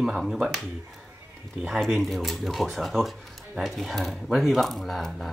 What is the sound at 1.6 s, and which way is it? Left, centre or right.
Speech, centre.